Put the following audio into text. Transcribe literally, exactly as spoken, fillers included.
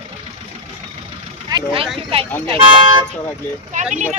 Thank you, thank you. ಹಂಗೆ ಆಗ್ಲಿ. Family.